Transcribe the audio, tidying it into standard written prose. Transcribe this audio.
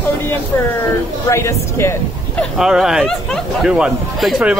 Podium for brightest kid. All right, good one. Thanks very much.